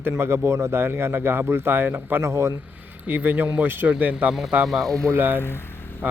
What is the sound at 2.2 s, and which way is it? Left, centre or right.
Speech, right.